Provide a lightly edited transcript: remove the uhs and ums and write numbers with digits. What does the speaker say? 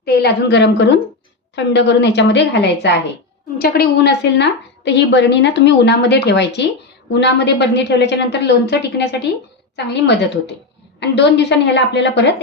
तेल अजून गरम करून थंड करून ह्याच्यामध्ये घालायचं आहे. तुमच्याकडे ऊन असेल ना तर ही बरणी ना तुम्ही उन्हामध्ये ठेवायची. उन्हामध्ये बरणी ठेवल्याच्या नंतर लोणचं टिकण्यासाठी चांगली मदत होते. आणि 2 दिवसांनी ह्याला आपल्याला परत.